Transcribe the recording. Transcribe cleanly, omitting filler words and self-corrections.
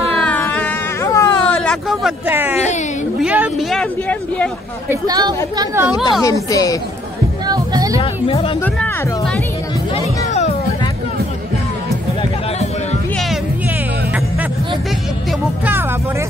Hola, ¿cómo estás? Bien. Bien, bien, bien, bien. Estaba buscando a vos. Esta gente. Estaba buscando a Me abandonaron. Mi marido, mi marido. Hola, ¿cómo estás? Hola, ¿qué tal? ¿Cómo le va? Bien, bien. Te buscaba, por eso.